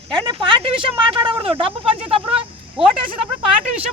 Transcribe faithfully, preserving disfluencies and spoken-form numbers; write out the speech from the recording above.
ఏంటి, పార్టీ విషయం మాట్లాడకూడదు. డబ్బు పంచేటప్పుడు, ఓటేసేటప్పుడు పార్టీ విషయం.